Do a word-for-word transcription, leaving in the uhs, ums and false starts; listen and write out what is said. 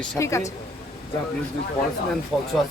ঠিক আছে। যে আপনি যদি ফলস নেন, ফলসও আছে।